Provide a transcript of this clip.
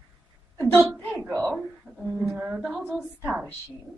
Do tego dochodzą starsi.